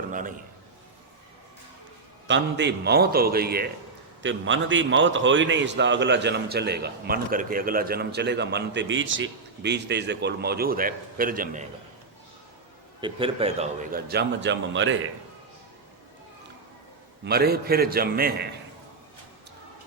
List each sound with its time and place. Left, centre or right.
0.1 s a sound: centre
2.2 s a man's voice: right
13.0 s a man's voice: centre
17.2 s a man's voice: centre